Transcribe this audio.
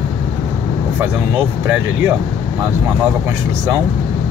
Vou fazer um novo prédio ali, ó. Mais uma nova construção.